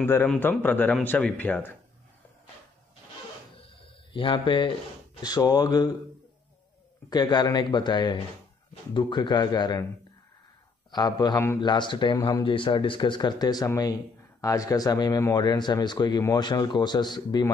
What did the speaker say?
तम प्रदरम च विभ्यात। यहाँ पे शोक के कारण एक बताया है, दुख का कारण। आप हम लास्ट टाइम हम जैसा डिस्कस करते समय, आज का समय में मॉडर्न समय इसको एक इमोशनल कोर्सेस भी।